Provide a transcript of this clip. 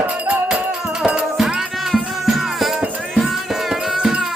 (no speech)